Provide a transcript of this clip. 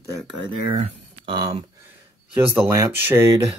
That guy there. Here's the lampshade.